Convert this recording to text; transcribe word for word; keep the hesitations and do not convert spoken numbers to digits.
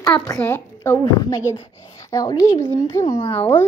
Après, oh my god. Alors lui, je vous ai montré dans un.